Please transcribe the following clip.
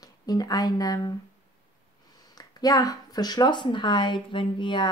in einem, ja, Verschlossenheit, wenn wir